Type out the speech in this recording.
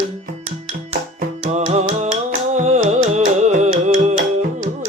ಆ.